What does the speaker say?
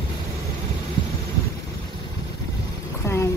Chrome.